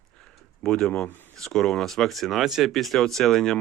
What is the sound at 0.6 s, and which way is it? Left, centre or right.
Speech, centre.